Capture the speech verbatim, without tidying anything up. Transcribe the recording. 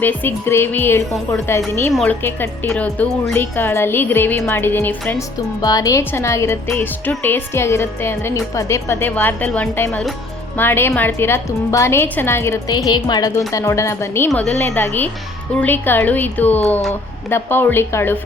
Basic gravy ಹೇಳ್ಕೊಂಡು ಕೊಡ್ತಾ ಇದ್ದೀನಿ. ಮೊಳಕೆ ಕಟ್ಟಿರೋದು ಹುರುಳಿಕಾಳಲ್ಲಿ ಗ್ರೇವಿ ಮಾಡಿದ್ದೀನಿ ಫ್ರೆಂಡ್ಸ್. ತುಂಬಾ ಚೆನ್ನಾಗಿರುತ್ತೆ. ಎಷ್ಟು ಟೇಸ್ಟಿಯಾಗಿರುತ್ತೆ ಅಂದರೆ ನೀವು ಪದೇ ಪದೇ ವಾರದಲ್ಲಿ ಒನ್ ಟೈಮ್ ಆದರೂ ಮಾಡೇ ಮಾಡ್ತೀರಾ. ತುಂಬಾ ಚೆನ್ನಾಗಿರುತ್ತೆ. ಹೇಗೆ ಮಾಡೋದು ಅಂತ ನೋಡೋಣ ಬನ್ನಿ. ಮೊದಲನೇದಾಗಿ ಹುರುಳಿಕಾಳು, ಇದು ದಪ್ಪ ಹುರುಳಿಕಾಳು.